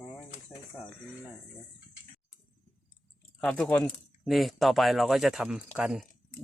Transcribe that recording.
ไม่ใช่สาวที่ไหนนะ ครับทุกคนนี่ต่อไปเราก็จะทำกัน